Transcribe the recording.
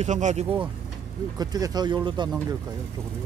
선 가지고 그쪽에서 여기로 다 넘길 거예요. 이쪽으로.